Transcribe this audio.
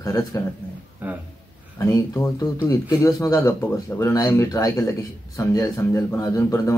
खरंच कळत नाही. आणि तो तो तू इतके दिवस मग का गप्प बसला? बोलो नाही, मी ट्राय केलं की समजेल समजेल, पण अजूनपर्यंत.